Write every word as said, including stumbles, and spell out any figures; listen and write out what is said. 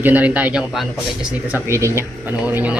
Video na rin tayo dyan kung paano pag-adjust dito sa feeding niya. Panoorin nyo na.